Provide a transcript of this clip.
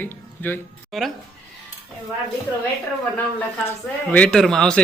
જોઈ બરાબર. મારો દીકરો વેટરમાં નામ લખાવશે. વેટરમાં આવશે.